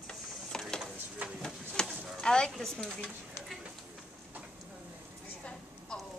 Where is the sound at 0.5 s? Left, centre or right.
Centre.